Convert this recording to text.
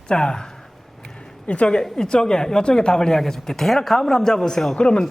자, 이쪽에 답을 이야기해 줄게. 대략 감을 한번 잡으세요. 그러면.